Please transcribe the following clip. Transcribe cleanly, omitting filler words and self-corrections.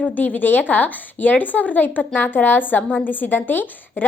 ಅಭಿವೃದ್ಧಿ ವಿಧೇಯಕ 2024ರ ಸಂಬಂಧಿಸಿದಂತೆ.